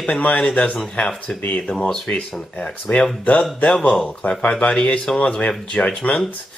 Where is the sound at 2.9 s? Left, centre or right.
Left.